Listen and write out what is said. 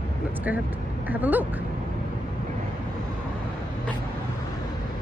Let's go have a look.